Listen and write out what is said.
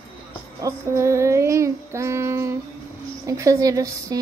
Ok, então tem que fazer assim.